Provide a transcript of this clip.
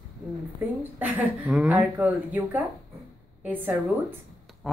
Things are called yuca. It's a root.